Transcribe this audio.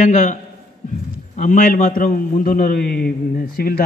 ముఖ్యంగా అమ్మాయిలు మాత్రం ముందున్నారు ఈ సివిల్.